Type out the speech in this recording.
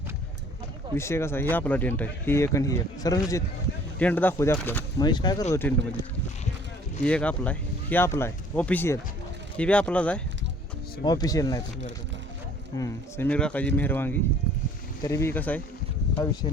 विषय कसा आहे, ही आपला टेंट आहे, ही एक आणि ही एक. सरस्वती टेंट दाखवू दे आपल्याला. महेश काय करतो टेंटमध्ये? ही एक आपला आहे, ही आपला आहे ऑफिशियल, ही बी आपलाच आहे, ऑफिशियल नाही तो. समीर काकाची मेहरबानगी. तरी बी कसं आहे हा विषय.